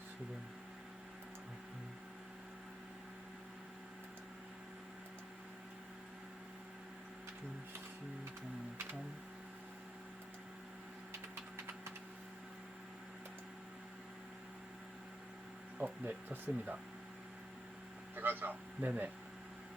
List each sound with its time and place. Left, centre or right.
15.8 s speech: right
18.2 s speech: right